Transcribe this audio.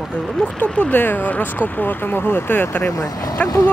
Могилу. Ну, хто буде розкопувати могили, той отримає. Так було.